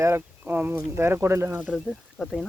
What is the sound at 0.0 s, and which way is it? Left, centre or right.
Speech, right.